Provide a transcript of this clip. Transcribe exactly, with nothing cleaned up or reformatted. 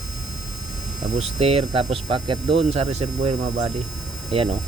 Sa booster, tapos packet doon sa reservoir mga buddy. Ayan oh.